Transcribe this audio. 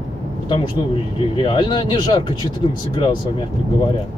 Потому что, ну, реально не жарко 14 градусов, мягко говоря.